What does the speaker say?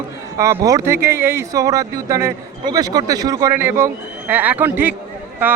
ভোর থেকেই এই সোহরাওয়ার্দী উদ্যানে প্রবেশ করতে শুরু করেন এবং এখন ঠিক।